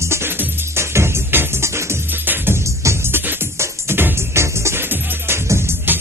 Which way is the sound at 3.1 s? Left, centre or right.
Right.